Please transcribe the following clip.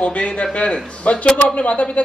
Obey their parents. बच्चों को अपने माता पिता।